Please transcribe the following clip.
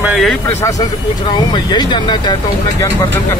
मैं यही प्रशासन से पूछ रहा हूँ, मैं यही जानना चाहता हूँ, अपना ज्ञानवर्धन करना।